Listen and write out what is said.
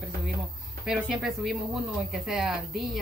Subimos, pero siempre subimos uno, aunque sea al día.